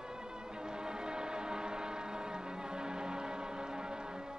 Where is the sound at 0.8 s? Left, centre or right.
Right.